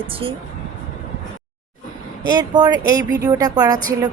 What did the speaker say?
এরপর এই ভিডিওটা করা ছিল।